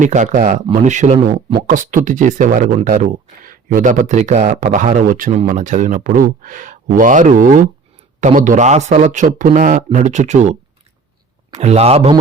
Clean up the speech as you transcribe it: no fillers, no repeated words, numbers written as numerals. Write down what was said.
కాక మనుష్యులను ముఖస్తుతి చేసేవారుగా ఉంటారు. యూదాపత్రిక 16వ వచనం మనం చదివినప్పుడు, వారు తమ దురాశల చొప్పున నడుచుచు లాభము.